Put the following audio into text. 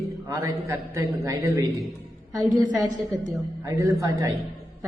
6ആയിട്ട് കറക്റ്റായിട്ട് ideal wait. Ideal ഫാറ്റിലേക്ക് എത്തിയോ? Ideal ഫാറ്റായി.